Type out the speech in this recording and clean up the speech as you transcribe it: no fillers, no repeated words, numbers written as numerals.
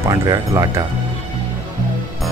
पांढऱ्या लाटा.